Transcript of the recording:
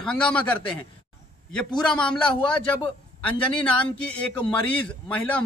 हंगामा करते हैं। ये पूरा मामला हुआ जब अंजनी नाम की एक मरीज, महिला।